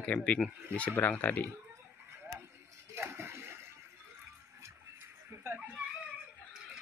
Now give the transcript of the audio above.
Camping di seberang tadi.